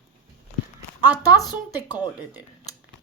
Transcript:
Ata są te kolydy.